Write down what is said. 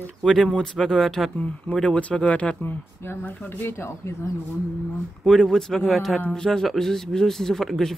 Wo wir den Wurzel gehört hatten. Wo wir der Wurzel gehört hatten. Ja, manchmal dreht er auch hier seine Runden. Wo wir der Wurzel gehört hatten. Wieso ist nicht sofort?